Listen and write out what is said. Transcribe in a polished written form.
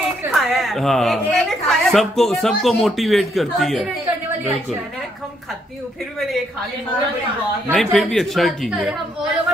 खाया है। हाँ, सबको सबको मोटिवेट करती है। बिल्कुल। मैंने कम खाती हूँ, फिर भी मैंने एक खा ली, बड़ी बात। नहीं, फिर भी अच्छा की है। हम ऑल ओवर।